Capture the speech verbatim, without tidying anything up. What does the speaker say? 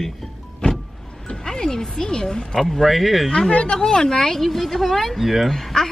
I didn't even see you. I'm right here. You I heard the horn, right? You heard the horn? Yeah. I